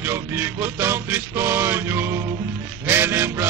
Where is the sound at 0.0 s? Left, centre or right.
Right.